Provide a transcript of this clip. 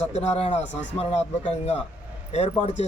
సత్యనారాయణ సంస్మరణాత్మకంగా ఏర్పాటు.